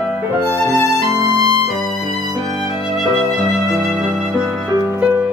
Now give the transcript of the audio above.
(no speech)